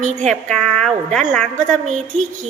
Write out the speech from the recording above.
มีแถบกาว ด้านหลังก็จะมีที่เขี